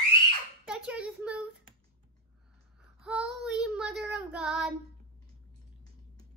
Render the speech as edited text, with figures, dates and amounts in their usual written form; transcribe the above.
That chair just moved. Holy mother of God.